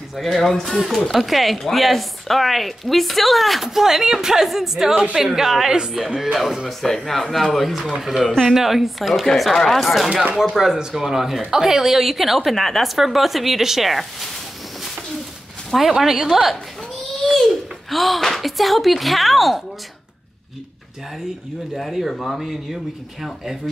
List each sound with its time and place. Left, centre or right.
0.1 s speech: centre
3.6 s a woman's voice: centre
6.8 s speech: centre
10.6 s a woman's voice: centre
15.7 s a woman's voice: centre
22.1 s speech: centre